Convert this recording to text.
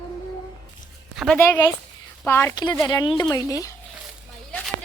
അപ്പൊ അതേ ഗൈസ്, പാർക്കിൽ രണ്ട് മയില്.